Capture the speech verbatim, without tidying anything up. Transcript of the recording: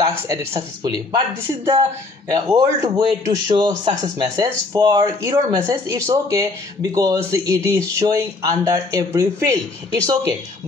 Task added successfully. But this is the uh, old way to show success message. For error message, it's okay because it is showing under every field. It's okay.